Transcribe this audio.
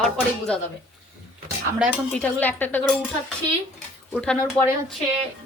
পরেই বোঝা যাবে। আমরা এখন পিঠাগুলো একটা একটা করে উঠাচ্ছি। উঠানোর পরে হচ্ছে।